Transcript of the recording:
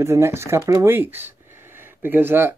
The next couple of weeks, because that